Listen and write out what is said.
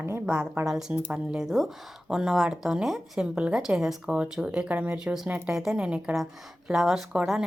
బాధపడాల్సిన పని లేదు. ఉన్నవాటితోనే సింపుల్గా చేసేసుకోవచ్చు. ఇక్కడ మీరు చూసినట్టయితే నేను ఇక్కడ ఫ్లవర్స్ కూడా.